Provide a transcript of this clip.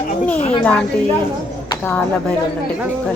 అన్ని ఇలాంటి కాలభైరవులు అంటే కుక్కలు.